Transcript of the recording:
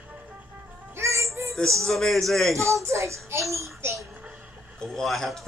You're This is amazing. Don't touch anything. Well, I have to.